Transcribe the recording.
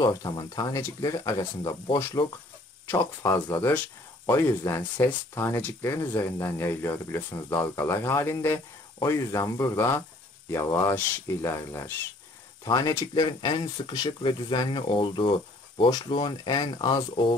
Ortamın tanecikleri arasında boşluk çok fazladır. O yüzden ses taneciklerin üzerinden yayılıyor biliyorsunuz dalgalar halinde. O yüzden burada yavaş ilerler. Taneciklerin en sıkışık ve düzenli olduğu, boşluğun en az olduğu